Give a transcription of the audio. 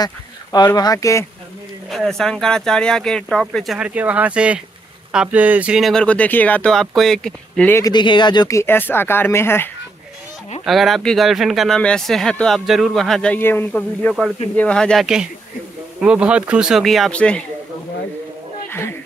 और वहाँ के शंकराचार्य के टॉप पे चढ़ के वहाँ से आप श्रीनगर को देखिएगा तो आपको एक लेक दिखेगा जो कि एस आकार में है। अगर आपकी गर्लफ्रेंड का नाम एस से है तो आप ज़रूर वहाँ जाइए, उनको वीडियो कॉल कीजिए, वहाँ जाके वो बहुत खुश होगी आपसे।